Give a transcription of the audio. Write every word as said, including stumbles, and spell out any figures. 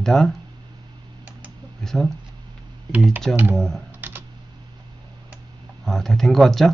그래서 일 점 오. 아, 다 된 것 같죠?